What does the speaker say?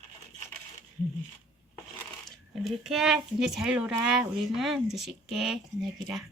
밀크야, 이제 잘 놀아. 우리는 이제 쉴게. 저녁이라.